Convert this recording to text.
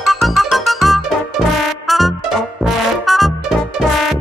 (no speech)